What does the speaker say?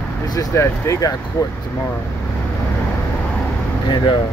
It's just that they got court tomorrow. And